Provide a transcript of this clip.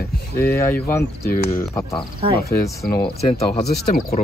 AI1 っていうパター、まあ、フェースのセンターを外しても転